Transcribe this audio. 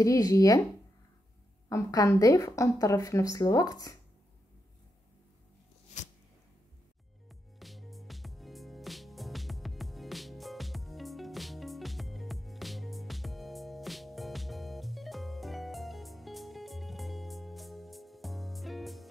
تدريجيا، نبقى نضيف ونطرب في نفس الوقت.